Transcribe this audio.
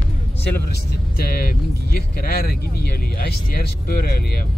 Sellepärast, et mingi jõhker äärekivi oli ja hästi järsk pööre oli ja.